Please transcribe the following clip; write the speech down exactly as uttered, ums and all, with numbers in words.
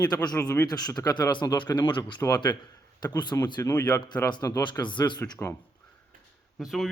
Також розуміти, що така терасна дошка не може коштувати таку саму ціну, як терасна дошка з сучком. На цьому.